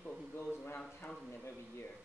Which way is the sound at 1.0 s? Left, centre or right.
Left.